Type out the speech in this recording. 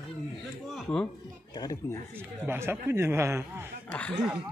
Hah? Kaka dia punya. Bahasa punya, bah.